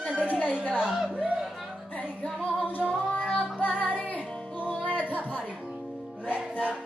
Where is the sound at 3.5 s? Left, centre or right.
Left.